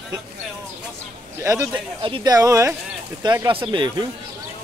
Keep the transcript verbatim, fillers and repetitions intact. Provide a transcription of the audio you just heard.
É do, é de Deon, é? Então é grossa mesmo, viu?